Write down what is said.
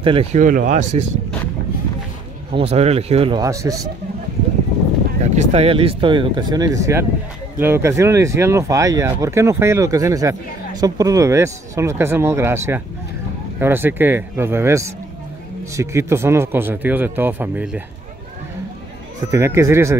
Este ejido del Oasis. Vamos a ver el ejido del Oasis. Y aquí está ya listo, educación inicial. La educación inicial no falla. ¿Por qué no falla la educación inicial? Son puros bebés, son los que hacen más gracia. Ahora sí que los bebés chiquitos son los consentidos de toda familia. Se tenía que decir ese.